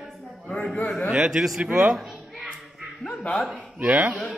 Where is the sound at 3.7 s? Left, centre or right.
Right.